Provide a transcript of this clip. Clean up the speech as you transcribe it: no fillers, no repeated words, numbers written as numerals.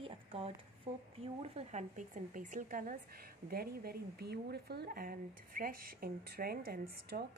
I've got four beautiful handpicks in pastel colors, very very beautiful and fresh in trend and stock.